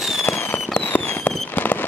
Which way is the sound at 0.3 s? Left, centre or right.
Left.